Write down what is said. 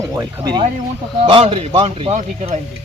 હોય ખબર? Boundary boundary. Boundary કરવાની છે.